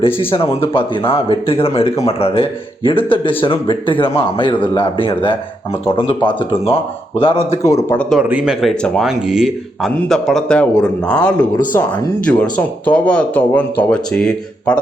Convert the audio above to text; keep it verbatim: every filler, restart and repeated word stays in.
டெசிஷனை வந்து பார்த்தீங்கன்னா வெற்றிகரமாக எடுக்க மாட்டாரு. எடுத்த டெசிஷனும் வெற்றிகரமாக அமையறதில்லை அப்படிங்கிறத நம்ம தொடர்ந்து பார்த்துட்டு இருந்தோம். உதாரணத்துக்கு ஒரு படத்தோட ரீமேக் ரைட்ஸை வாங்கி அந்த படத்தை ஒரு நாலு வருஷம் அஞ்சு வருஷம் துவ துவன்னு துவைச்சி படத்தை.